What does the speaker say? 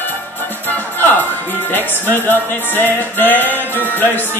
Ach, wie dèks me dat neet zaet, nae, doe geluifs